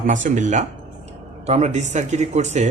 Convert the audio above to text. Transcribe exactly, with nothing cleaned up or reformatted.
মাসুম বিল্লাহ। তো আমরা DC circuit কোর্সে।